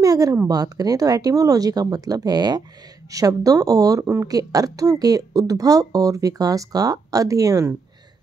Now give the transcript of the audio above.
में अगर हम बात करें तो एटिमोलॉजी का मतलब है शब्दों और उनके अर्थों के उद्भव और विकास का अध्ययन।